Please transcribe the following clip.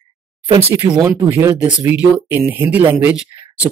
Friends, if you want to hear this video in Hindi language, so